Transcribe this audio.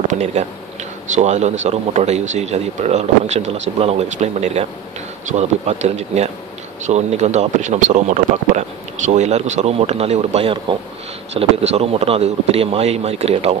பண்ணியிருக்கேன். ஸோ அதில் வந்து சர்வோ மோட்டரோட யூசேஜ், அது எப்படி, அதோட ஃபங்க்ஷன்ஸ் எல்லாம் சிம்பிளாக நான் உங்களுக்கு எக்ஸ்பிளைன் பண்ணியிருக்கேன். ஸோ அதை போய் பார்த்து தெரிஞ்சுக்கங்க. ஸோ இன்றைக்கி வந்து operation of servo motor பார்க்க போகிறேன். ஸோ எல்லாருக்கும் சர்வோ மோட்டர்னாலே ஒரு பயம் இருக்கும். சில பேருக்கு சர்வோ மோட்டர்னா அது ஒரு பெரிய மாயை மாதிரி கிரியேட் ஆகும்.